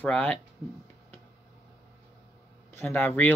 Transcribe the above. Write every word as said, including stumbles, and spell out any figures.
Right. And I really